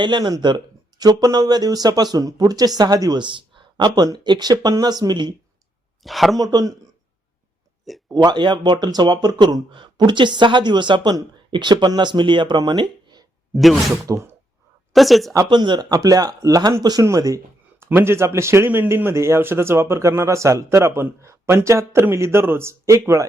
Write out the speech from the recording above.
प्यायल्यानंतर 54व्या दिवसापासून पुढचे 6 दिवस आपण 150 मिली हार्मोटोन या बॉटलचा वापर करून पुढचे 6 दिवस आपण 150 मिली याप्रमाणे देऊ शकतो. तसेच आपण जर आपल्या लहान पशूंमध्ये, म्हणजेच आपल्या शेळी मेंढींमध्ये या औषधाचा वापर करणार असाल, तर आपण 75 मिली दररोज एक वेळा.